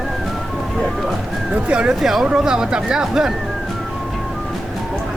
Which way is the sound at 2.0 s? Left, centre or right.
Centre.